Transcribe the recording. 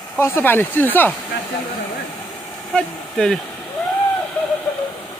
कस्तो पानी चिसो छ?